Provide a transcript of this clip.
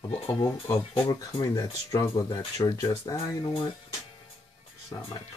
Of overcoming that struggle that you're just, you know what? It's not my